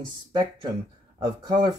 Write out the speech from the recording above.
Spectrum of colorful.